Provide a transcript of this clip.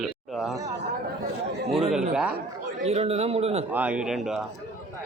మూడు కలిపా? ఈ రెండునా మూడునా? ఇవి రెండు.